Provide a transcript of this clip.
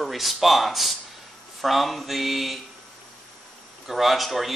Response from the garage door.